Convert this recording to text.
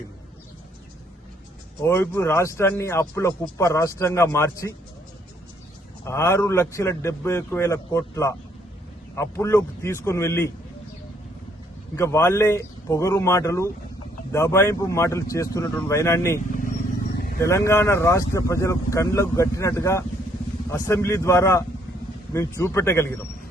ఓవైపు రాష్ట్రాన్ని అప్పుల కుప్ప రాష్ట్రంగా మార్చి 6,71,000 కోట్ల అప్పుల్లోకి తీసుకుని వెళ్లి ఇంకా వాళ్లే పొగరు మాటలు, దబాయింపు మాటలు చేస్తున్నటువంటి వైనాన్ని తెలంగాణ రాష్ట్ర ప్రజలకు కండ్లకు గట్టినట్టుగా అసెంబ్లీ ద్వారా మేము చూపెట్టగలిగినాం.